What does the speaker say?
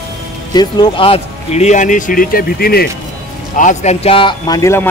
तेच लोक आज ईडी आणि शिडीच्या भीतीने आज त्यांच्या मांडीला.